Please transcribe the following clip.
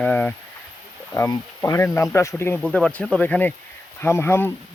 পাহাড়ের নামটা সঠিক আমি বলতে পারছি না, তবে এখানে হাম হাম।